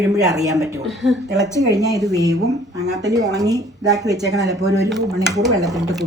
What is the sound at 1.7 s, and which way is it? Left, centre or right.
Speech, centre.